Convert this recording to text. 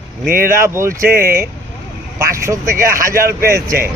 মেয়েরা বলছে 500 থেকে 1000 পেয়েছে।